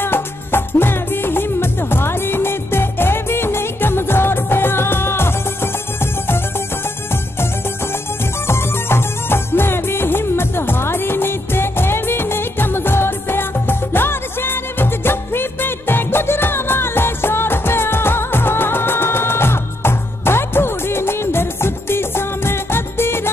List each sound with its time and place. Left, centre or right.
0.0 s music: left
8.5 s music: left